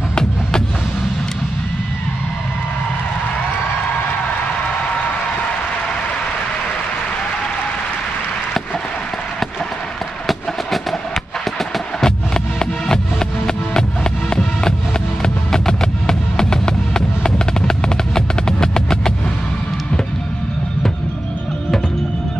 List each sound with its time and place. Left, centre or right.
0.1 s music: centre
10.2 s music: centre
12.0 s music: centre
15.2 s music: centre